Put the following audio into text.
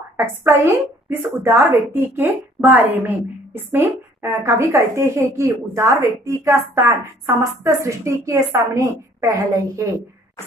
Explain इस उदार व्यक्ति के बारे में। इसमें कवि कहते हैं कि उदार व्यक्ति का स्थान समस्त सृष्टि के सामने पहले है।